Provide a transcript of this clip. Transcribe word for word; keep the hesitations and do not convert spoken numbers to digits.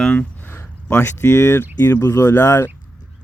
Başlayır irbuzoylar.